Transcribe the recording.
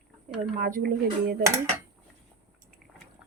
এবার মাছগুলোকে দিয়ে দেবো।